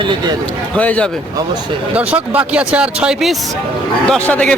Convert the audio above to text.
দিয়ে দেবো। হয়ে যাবে। অবশ্যই। দর্শক, বাকি আছে আর 6 পিস, 10টা থেকে।